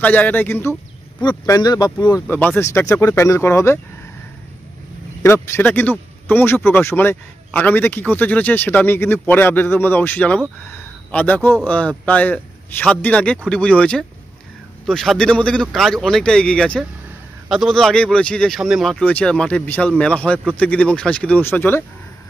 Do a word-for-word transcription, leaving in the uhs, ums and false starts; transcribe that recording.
জায়গাটায় কিন্তু পুরো প্যান্ডেল বা পুরো বাসের স্ট্রাকচার করে প্যান্ডেল করা হবে। এবার সেটা কিন্তু ক্রমশ প্রকাশ্য, মানে আগামীতে কী করতে চলেছে সেটা আমি কিন্তু পরে আপডেটের মধ্যে অবশ্যই জানাবো। আর দেখো প্রায় সাত দিন আগে খুঁটি পুজো হয়েছে, তো সাত দিনের মধ্যে কিন্তু কাজ অনেকটা এগিয়ে গেছে। আর তোমাদের আগেই বলেছি যে সামনে মাঠ রয়েছে, আর মাঠে বিশাল মেলা হয় প্রত্যেক দিন এবং সাংস্কৃতিক অনুষ্ঠান চলে।